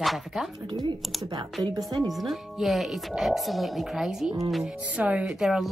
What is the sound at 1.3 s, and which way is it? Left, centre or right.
Speech, right.